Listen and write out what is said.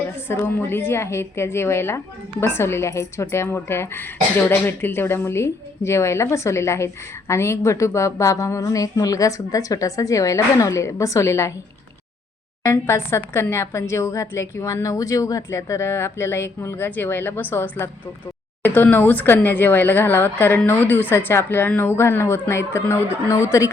सर्व मुली जी आहेत त्या जेवायला बसवलेल्या आहेत. छोट्या मोठ्या जेवढ्या भेटतील तेवढ्या मुली जेवायला बसवलेल्या आहेत. आणि एक भटू बाबा म्हणून एक मुलगासुद्धा छोटासा जेवायला बसवलेला आहे. कारण 5-7 कन्या आपण जेवू घातल्या किंवा 9 जेवू घातल्या तर आपल्याला एक मुलगा जेवायला बसवावाच लागतो. तो 9च कन्या जेवायला घालावात, कारण 9 दिवसाच्या आपल्याला 9 घालणं होत नाही, तर 9 तरी.